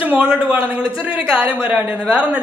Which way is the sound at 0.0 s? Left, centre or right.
Centre.